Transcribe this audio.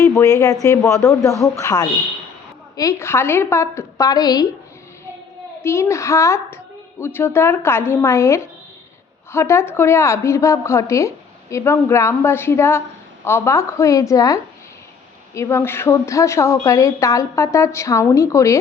বয়ে গেছে বদরদহ খাল। এই খালের পাড়েই 3 হাত উচ্চতার কালী মায়ের হঠাৎ করে আবির্ভাব ঘটে এবং গ্রামবাসীরা অবাক হয়ে যায় এবং শ্রদ্ধা সহকারে তালপাতার ছাউনি করে।